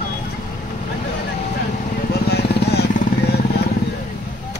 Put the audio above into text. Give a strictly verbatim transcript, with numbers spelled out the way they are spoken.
Double line है ना, auto भी है, कार भी है।